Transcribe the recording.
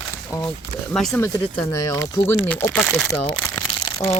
말씀을 드렸잖아요. 부군님 오빠께서.